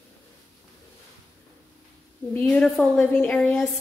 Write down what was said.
Beautiful living area.